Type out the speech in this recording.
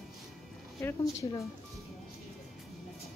এরকম ছিল।